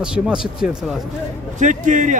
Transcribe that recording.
الشمال 60 3. 60.